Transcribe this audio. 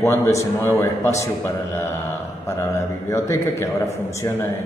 Cuando ese nuevo espacio para la biblioteca, que ahora funciona.